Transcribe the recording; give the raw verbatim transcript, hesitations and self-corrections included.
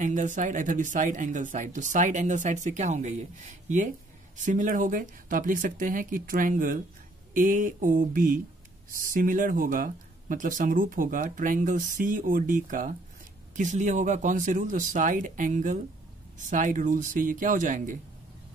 Angle side, इधर भी side angle side, तो side angle side से क्या होंगे, ये ये सिमिलर हो गए। तो आप लिख सकते हैं कि triangle A O B similar होगा, मतलब समरूप होगा triangle C O D का। किस लिए होगा, कौन से रूल, तो side angle side rule से ये क्या हो जाएंगे,